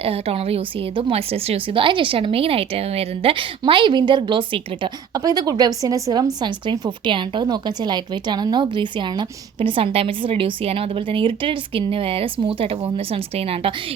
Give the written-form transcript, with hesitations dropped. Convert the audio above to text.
Toner use ചെയ്തു, moisturiser use ചെയ്തു. അതിന് ശേഷമാണ് മെയിൻ ഐറ്റം വരുന്നത് my winter glow secret. അപ്പോൾ ഇത് ഗുഡ് വൈബ്സിന്റെ സിറം സൺസ്ക്രീൻ 50 ആണ് കേട്ടോ. ഇത് നോക്കാൻ വെച്ചാൽ ലൈറ്റ് വെയിറ്റ് ആണ്, നോ ഗ്രീസി ആണ്. പിന്നെ sun damages reduce ചെയ്യാനും അതുപോലെ തന്നെ ഇറിറ്റേറ്റഡ് സ്കിന്നിന് വേറെ സ്മൂത്ത് ആയിട്ട് പോകുന്ന സൺസ്ക്രീൻ ആണ് കേട്ടോ.